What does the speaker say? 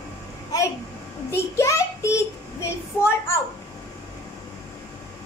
And decayed teeth will fall out.